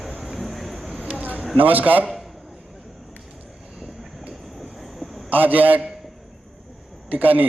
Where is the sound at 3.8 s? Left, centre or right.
Right.